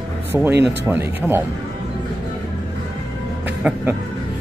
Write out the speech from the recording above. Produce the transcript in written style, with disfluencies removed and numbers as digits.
14 or 20, come on.